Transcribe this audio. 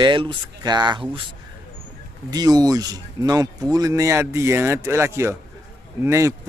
Belos carros de hoje. Não pule nem adiante. Olha aqui, ó. Nem